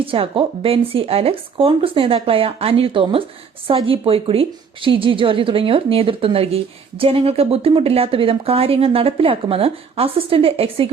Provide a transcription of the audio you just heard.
Chacko, Benzy Alex, Congress നേതാക്കളായ Anil Thomas, Saji പോയ്ക്കുടി, Shiji George തുടങ്ങിയവർ നേതൃത്വം നൽകി. ജനങ്ങൾക്ക് ബുദ്ധിമുട്ടില്ലാത്ത വിധം കാര്യങ്ങൾ നടപ്പിലാക്കുമെന്ന് അസിസ്റ്റന്റ്.